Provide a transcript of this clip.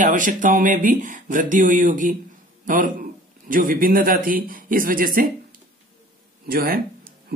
आवश्यकताओं में भी वृद्धि हुई होगी और जो विभिन्नता थी इस वजह से जो है।